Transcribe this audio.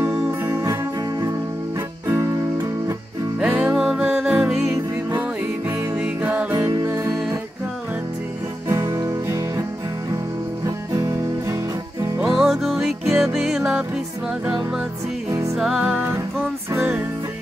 Evo mene lipi moji bili galeb neka leti. Oduvijek je bila pisma Dalmaciji zakon sveti.